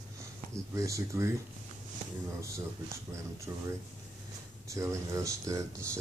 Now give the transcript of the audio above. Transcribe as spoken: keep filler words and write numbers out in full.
It's basically, you know, self-explanatory, telling us that the